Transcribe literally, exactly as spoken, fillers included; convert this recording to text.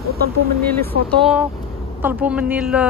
وطلبوا مني les photos، طلبوا مني.